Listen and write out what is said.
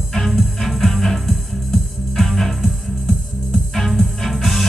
(no speech)